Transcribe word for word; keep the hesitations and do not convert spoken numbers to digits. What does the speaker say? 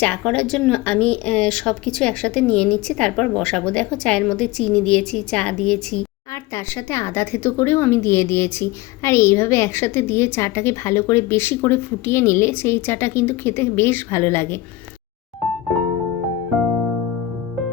চা করার জন্য আমি সব কিছু একসাথে নিয়ে নিচ্ছি, তারপর বসাবো। দেখো চায়ের মধ্যে চিনি দিয়েছি, চা দিয়েছি, আর তার সাথে আদা থেতো করেও আমি দিয়ে দিয়েছি। আর এইভাবে একসাথে দিয়ে চাটাকে ভালো করে বেশি করে ফুটিয়ে নিলে সেই চাটা কিন্তু খেতে বেশ ভালো লাগে।